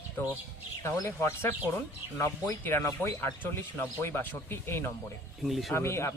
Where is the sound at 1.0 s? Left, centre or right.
Left.